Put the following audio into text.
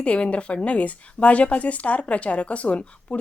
देवेंद्र फडणवीस भाजपाचे स्टार प्रचारक असून.